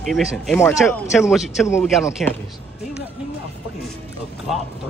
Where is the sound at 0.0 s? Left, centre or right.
Centre.